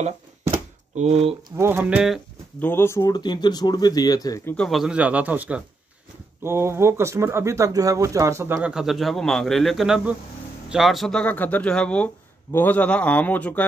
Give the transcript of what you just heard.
तो वो हमने दो दो सूट, तीन तीन सूट भी दिए थे क्योंकि वज़न ज़्यादा था उसका। तो वो कस्टमर अभी तक जो है वो चारसद्दा का खद्दर जो है वो मांग रहे हैं, लेकिन अब चारसद्दा का खद्दर जो है वो बहुत ज़्यादा आम हो चुका है।